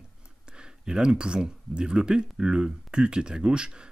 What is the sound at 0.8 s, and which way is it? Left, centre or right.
Speech, centre.